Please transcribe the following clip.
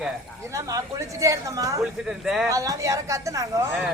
என்னம்மா குளிச்சுட்டே இருந்தம்மா. குளிச்சுட்டு இருந்தேன். அதனால யாரோ கத்துனாங்க.